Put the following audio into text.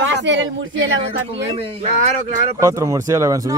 Va a ser el murciélago también. Claro, claro. Otro murciélago en su vida.